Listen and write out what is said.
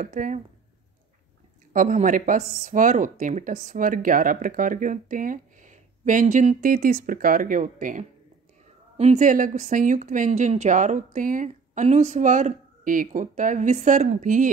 हैं। अब हमारे पास स्वर होते हैं बेटा, स्वर 11 प्रकार के होते हैं, व्यंजन 33 प्रकार के होते हैं। उनसे अलग संयुक्त व्यंजन 4 होते हैं, अनुस्वार 1 होता है, विसर्ग भी।